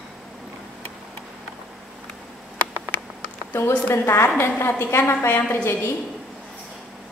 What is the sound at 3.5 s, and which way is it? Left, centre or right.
Speech, left.